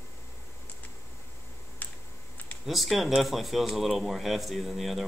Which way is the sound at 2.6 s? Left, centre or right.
Centre.